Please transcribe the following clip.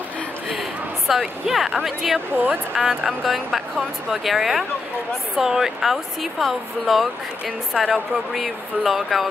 So yeah, I'm at the airport and I'm going back home to Bulgaria. So I'll see if I'll vlog inside. I'll probably vlog our